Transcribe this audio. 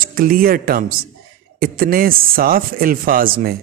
Clear terms, इतने साफ अल्फाज में।